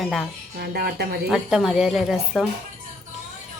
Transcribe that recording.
വേണ്ട. വേണ്ട, വട്ടം മതി. വട്ടം മതി അല്ലേ രസം.